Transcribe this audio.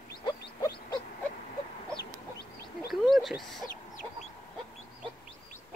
They're gorgeous.